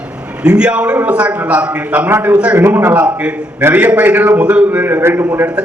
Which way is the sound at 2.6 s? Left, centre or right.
Right.